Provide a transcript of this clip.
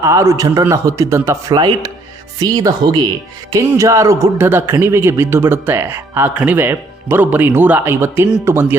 6 ಜನರನ್ನ ಹೊತ್ತಿದ್ದಂಥ ಫ್ಲೈಟ್ ಸೀದಾ ಹೋಗಿ ಕೆಂಜಾರು ಗುಡ್ಡದ ಕಣಿವೆಗೆ ಬಿದ್ದು ಬಿಡುತ್ತೆ. ಆ ಕಣಿವೆ ಬರೋಬ್ಬರಿ 158 ಮಂದಿಯ.